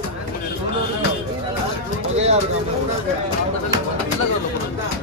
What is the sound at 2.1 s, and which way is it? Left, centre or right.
Bird, right.